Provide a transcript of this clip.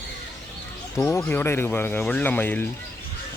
தோகையோடு இருக்குது பாருங்கள், வெள்ளை மயில்.